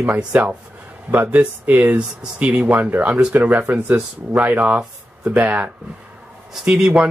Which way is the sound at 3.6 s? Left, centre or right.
Right.